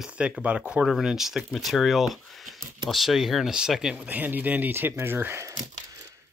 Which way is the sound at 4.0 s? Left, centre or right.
Right.